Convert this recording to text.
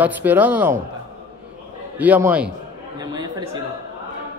Tá te esperando ou não? E a mãe? Minha mãe é falecida.